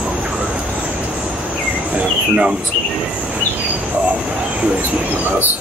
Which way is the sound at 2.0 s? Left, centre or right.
Right.